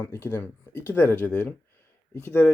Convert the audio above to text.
2 derece diyelim. 2 derece.